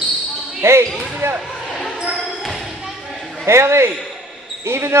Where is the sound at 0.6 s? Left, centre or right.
Right.